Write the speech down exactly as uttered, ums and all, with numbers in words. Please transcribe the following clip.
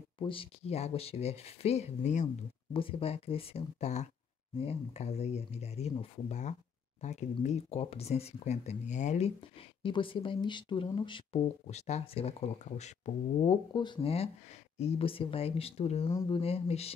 Depois que a água estiver fervendo, você vai acrescentar, né? No caso aí a milharina ou fubá, tá? Aquele meio copo de duzentos e cinquenta mililitros, e você vai misturando aos poucos, tá? Você vai colocar aos poucos, né? E você vai misturando, né? Mexendo.